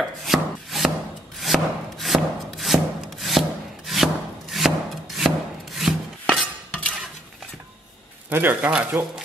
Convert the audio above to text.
来点干辣椒。